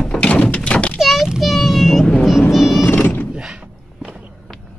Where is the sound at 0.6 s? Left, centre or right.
Left.